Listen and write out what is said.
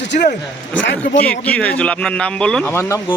কি কি হয়েছিল? আপনার নাম বলুন। আমার নাম।